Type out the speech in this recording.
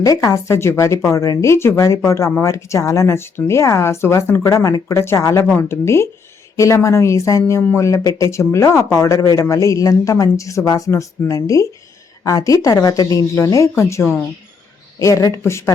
కాస్త జువ్వాది పౌడర్ అండి. జువ్వాది పౌడర్ అమ్మవారికి చాలా నచ్చుతుంది. ఆ సువాసన కూడా మనకి కూడా చాలా బాగుంటుంది. ఇలా మనం ఈశాన్యం మూలన పెట్టే చెంబులో ఆ పౌడర్ వేయడం వల్ల ఇల్లంతా మంచి సువాసన వస్తుందండి. అది తర్వాత దీంట్లోనే కొంచెం ఎర్రటి పుష్పాలు.